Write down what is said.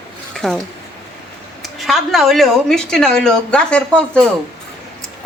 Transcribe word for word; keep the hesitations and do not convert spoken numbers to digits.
খাও। স্বাদ না হইলেও, মিষ্টি না হইলেও গাছের ফল তো।